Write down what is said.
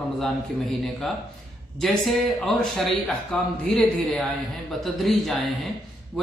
रमज़ान के महीने का। जैसे और शरई अहकाम धीरे धीरे आए हैं, बतदरीज आए हैं,